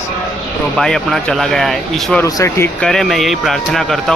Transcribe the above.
तो भाई अपना चला गया है, ईश्वर उसे ठीक करे, मैं यही प्रार्थना करता हूँ।